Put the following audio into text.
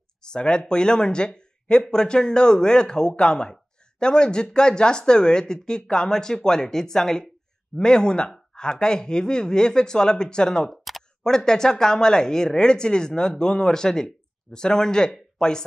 सगळ्यात पहिलं म्हणजे हे प्रचंड वेळ खाऊ काम आहे, त्यामुळे जितका जास्त वेळ तितकी कामाची क्वालिटी चांगली. मैं हूं ना हा काय हेवी VFX वाला पिक्चर नव्हता, पण त्याच्या कामालाही रेड चिलीजनं 2 वर्ष दिली. दुसरं म्हणजे पैसा.